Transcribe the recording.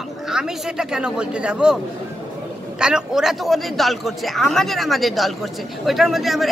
আমি সেটা কেন বলতে যাব? কারণ ওরা তো ওদের দল করছে, আমাদের আমাদের দল করছে, ওইটার মধ্যে আবার।